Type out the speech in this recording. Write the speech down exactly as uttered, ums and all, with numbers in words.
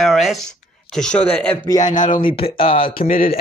R S to show that F B I not only uh, committed